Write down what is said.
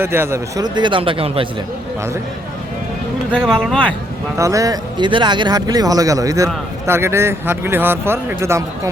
দেওয়া যাবে। শুরুর দিকে দামটা কেমন পাইছিলেন বাজারে? শুরু থেকে ভালো নয়। তাহলে ঈদের আগের হাটগুলি ভালো গেল, ঈদের টার্গেটে হাটগুলি হওয়ার পর একটু দাম কম।